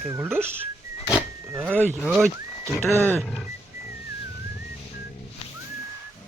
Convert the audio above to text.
ভুলটুস, এই ওই চিমটে।